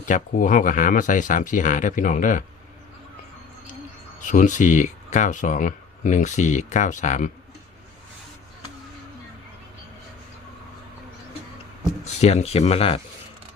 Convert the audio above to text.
จับคู่เฮาก็หามาใส่3 4 5เด้อพี่น้องเด้อ0492 1493เซียนเขมราช